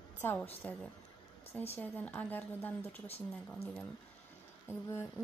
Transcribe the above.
Całość wtedy. W sensie ten agar dodany do czegoś innego, nie wiem. Jakby.